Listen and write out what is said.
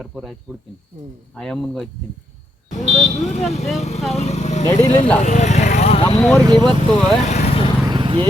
ಕರ್ಪೂರ ಹಚ್ಬಿಡ್ತೀನಿ, ಆ ಅಮ್ಮನ್ಗೆ ಹಚ್ತೀನಿ. ನಡೀಲಿಲ್ಲ ನಮ್ಮೂರಿಗೆ ಇವತ್ತು.